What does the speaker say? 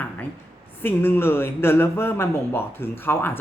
าย สิ่งหนึ่งเลย The Lover มันบ่งบอกถึงเขาอาจจะ